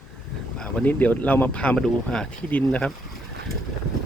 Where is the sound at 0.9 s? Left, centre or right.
Left.